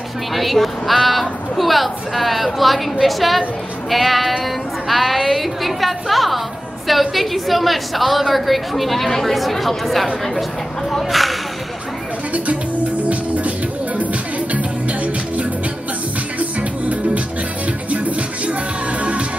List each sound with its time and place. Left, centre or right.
0.3 s a woman's voice: centre
10.9 s a sound: centre
13.0 s music: right
14.5 s music: right